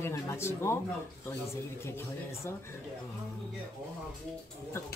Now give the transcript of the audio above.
을 마치고 또 이제 이렇게 교회에서.